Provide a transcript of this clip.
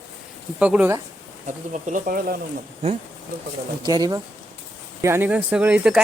पकडू का? आता तुला पकडायला लागणार ना. हं? तुला पकडायला. विचारी बघ. आणि का सगळं इथं काय.